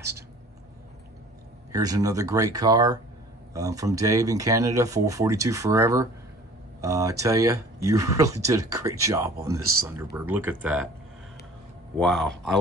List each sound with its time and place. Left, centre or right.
1.7 s speech: centre
9.6 s speech: right
9.8 s speech: centre
12.0 s speech: centre